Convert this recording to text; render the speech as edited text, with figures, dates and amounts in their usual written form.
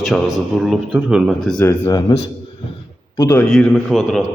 Kağızı vurulubdur, hörmətli izləyicilərimiz. Bu da 20 kvadrat.